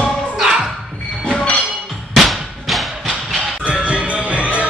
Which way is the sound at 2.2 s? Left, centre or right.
Centre.